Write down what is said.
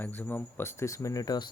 Maximum 35 मिनिटं.